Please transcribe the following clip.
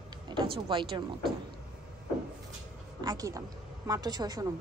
এটা আছে হোয়াইটের মধ্যে, একই দাম, মাত্র 690।